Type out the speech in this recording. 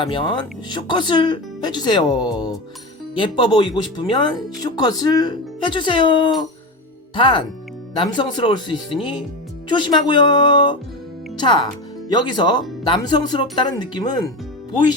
하면 숏컷을 해주세요. 예뻐 보이고 싶으면 숏컷을 해주세요. 단 남성스러울 수 있으니 조심하고요. 자, 여기서 남성스럽다는 느낌은 보이시죠?